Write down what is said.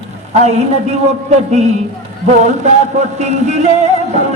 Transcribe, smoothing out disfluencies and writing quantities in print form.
అయినది ఒక్కటి బోల్తా కొట్టిందిలే.